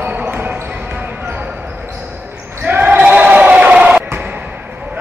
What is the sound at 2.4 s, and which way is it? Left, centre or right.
Basketball bounce, right.